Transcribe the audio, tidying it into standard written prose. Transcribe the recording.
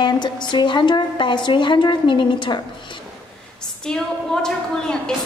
And 300 by 300 mm. Still, water cooling is